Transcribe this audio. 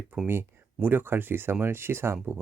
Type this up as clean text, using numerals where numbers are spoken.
품이 무력할 수 있음을 시사한 부분.